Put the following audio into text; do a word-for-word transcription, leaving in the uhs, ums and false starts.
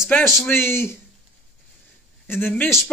Especially in the Mishpat.